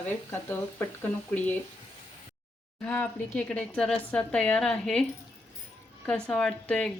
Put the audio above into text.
का तर पटकन उकळी येईल. हा आपली खेकड्याचा रस्सा तयार आहे. कसा वाटतोय?